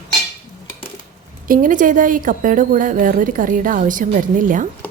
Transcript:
ഇങ്ങനെ ചെയ്താൽ ഈ കപ്പയുടെ കൂടെ വേറൊരു കറിയുടെ ആവശ്യം വരുന്നില്ല.